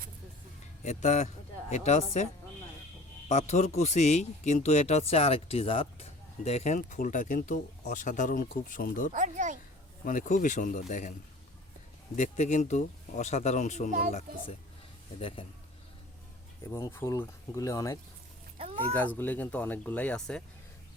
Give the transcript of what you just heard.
এটা এটা হচ্ছে পাথরকুচি, কিন্তু এটা হচ্ছে আরেকটি জাত। দেখেন ফুলটা কিন্তু অসাধারণ, খুব সুন্দর, মানে খুবই সুন্দর। দেখেন দেখতে কিন্তু অসাধারণ সুন্দর লাগতেছে দেখেন। এবং ফুলগুলো অনেক, এই গাছগুলো কিন্তু অনেকগুলাই আছে।